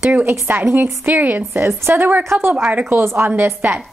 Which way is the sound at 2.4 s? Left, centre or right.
Right.